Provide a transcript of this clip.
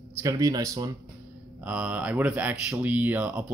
It's going to be a nice one. I would have actually uploaded.